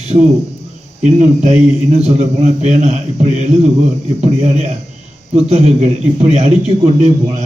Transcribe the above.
Shoe, இன்னும் tie, இன்னும் சொல்ல போனால் பேனா, இப்படி எழுதுகோல், இப்படி புத்தகங்கள், இப்படி அடுக்கிக் கொண்டே போனார்.